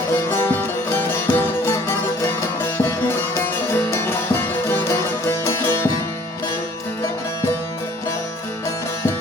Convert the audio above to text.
(no speech)